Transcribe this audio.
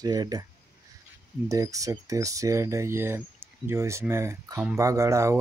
Shade देख सकते हो, शेड है ये जो इसमें खंभा गड़ा हुआ।